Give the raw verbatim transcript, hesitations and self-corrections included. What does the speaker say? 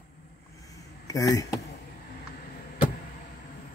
Okay.